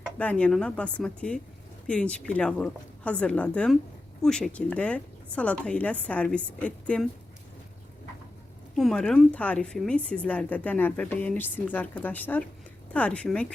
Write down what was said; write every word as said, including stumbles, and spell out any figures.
Ben yanına basmati pirinç pilavı hazırladım. Bu şekilde salatayla servis ettim. Umarım tarifimi sizler de dener ve beğenirsiniz arkadaşlar. Tarifime